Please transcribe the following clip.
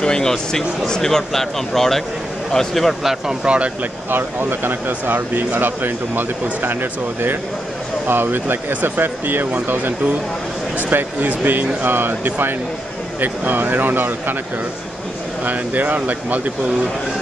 Showing our SLVR platform product. Our SLVR platform product, like all the connectors are being adopted into multiple standards over there. With like SFF TA 1002 spec is being defined around our connector, and there are like multiple